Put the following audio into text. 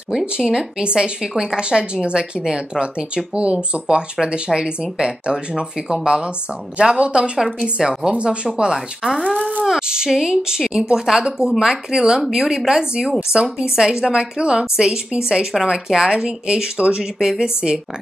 Bonitinho, né? Pincéis ficam encaixadinhos aqui dentro, ó. Tem tipo um suporte pra deixar eles em pé. Então eles não ficam balançando. Já voltamos para o pincel. Vamos ao chocolate. Ah, gente! Importado por Macrilan Beauty Brasil. São pincéis da Macrilan. 6 pincéis para maquiagem e estojo de PVC.